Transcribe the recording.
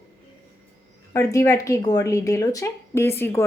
અડધી વાટકી ગોળ લીધેલો છે, દેશી ગોળ.